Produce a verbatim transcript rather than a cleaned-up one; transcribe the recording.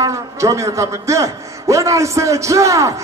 Jamaica, me there. When I say Jah,